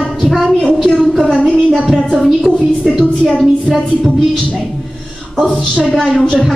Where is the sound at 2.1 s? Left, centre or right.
Centre.